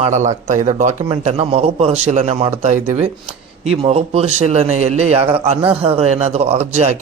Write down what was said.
ಮಾಡಲಾಗ್ತಾ ಇದೆ. ಡಾಕ್ಯುಮೆಂಟನ್ನು ಮರುಪರಿಶೀಲನೆ ಮಾಡ್ತಾ ಇದ್ದೀವಿ. ಈ ಮರುಪರಿಶೀಲನೆಯಲ್ಲಿ ಯಾರ ಅನರ್ಹರು ಏನಾದರೂ ಅರ್ಜಿ ಹಾಕಿ.